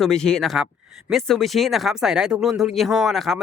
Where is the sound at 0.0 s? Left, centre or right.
Centre.